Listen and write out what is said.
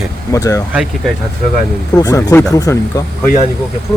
맞아요. 하이 캡까지 다 들어가는 풀옵션, 거의 풀옵션입니까? 거의 아니고 그냥 풀.